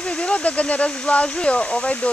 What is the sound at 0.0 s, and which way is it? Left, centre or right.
Speech, centre.